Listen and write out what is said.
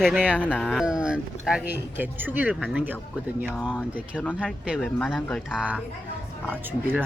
해내야 하나. 딱히 이렇게 축의를 받는 게 없거든요. 이제 결혼할 때 웬만한 걸 다 준비를.